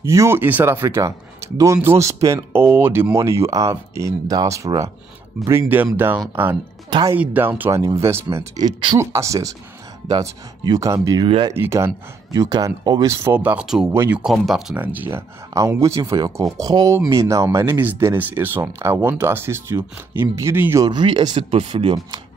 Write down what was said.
You in South Africa, don't spend all the money you have in diaspora. Bring them down and tie it down to an investment, a true asset that you can be real, you can always fall back to when you come back to Nigeria. I'm waiting for your call. Call me now. My name is Dennis Esom. I want to assist you in building your real estate portfolio.